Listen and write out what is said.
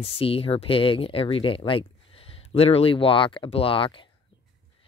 See her pig every day. Like, literally walk a block.